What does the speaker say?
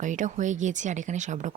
তরকারিটা হয়ে গিয়েছে। আর এখানে সব রকম।